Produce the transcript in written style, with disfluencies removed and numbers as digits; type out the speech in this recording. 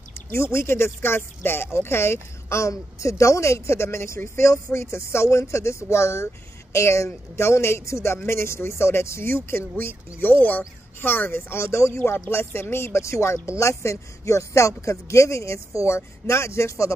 We can discuss that, okay? To donate to the ministry, feel free to sow into this word and donate to the ministry so that you can reap your harvest. Although you are blessing me, but you are blessing yourself, because giving is for not just for the